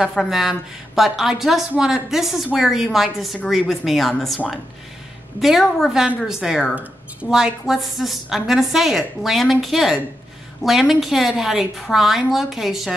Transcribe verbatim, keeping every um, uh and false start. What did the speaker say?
From them, but I just want to, this is where you might disagree with me on this one. There were vendors there, like, let's just, I'm going to say it, Lamb and Kid. Lamb and Kid had a prime location.